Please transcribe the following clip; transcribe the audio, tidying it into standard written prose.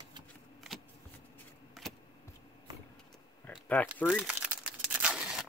All right, pack 3.